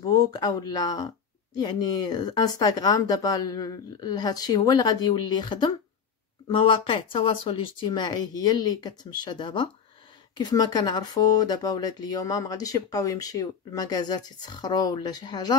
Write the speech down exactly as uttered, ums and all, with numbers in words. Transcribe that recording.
أو لا يعني انستغرام. دابا هادشي هو اللي غادي يولي يخدم، مواقع التواصل الاجتماعي هي اللي كتمشى دابا. كيف ما كنعرفوا دابا ولاد اليوم ما غاديش يبقاو يمشيو المكازات يتسخروا ولا شي حاجة.